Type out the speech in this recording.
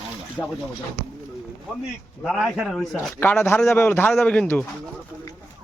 কাটা ধারে যাবে, ধারে যাবে কিন্তু।